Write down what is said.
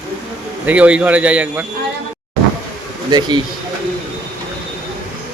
দেখি ওই ঘরে যাই একবার, দেখি।